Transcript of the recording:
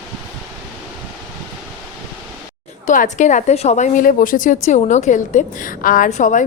তো আজকে রাতে সবাই মিলে বসেছি হচ্ছে উনো খেলতে, আর সবাই।